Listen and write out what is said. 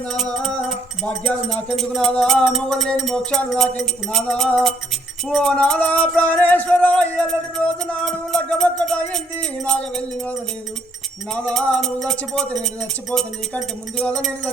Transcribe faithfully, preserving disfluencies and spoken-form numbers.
నాదా భాగ్యాలు నాకెందుకు నాదా, మొగలేని మోక్షాలు నాకెందుకు నాదా. ఓ నాదా ప్రాణేశ్వర, ఎల్లటి రోజు నాడు లగ్గమొక్కటయింది, నాగ వెళ్ళి నడవలేదు నాదా. నువ్వు చచ్చిపోతే నేను చచ్చిపోతే, నీకంటే ముందుగా నేను.